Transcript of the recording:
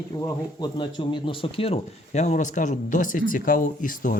Увагу от на цю мідну сокиру, я вам розкажу досить цікаву історію.